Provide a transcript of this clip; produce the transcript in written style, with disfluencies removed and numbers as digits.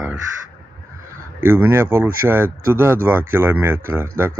И у меня получается туда 2 километра, до.